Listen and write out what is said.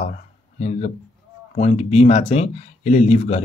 यहाँनिर पोइन्ट बीमा चाहिँ यसले लिभ गर्यो।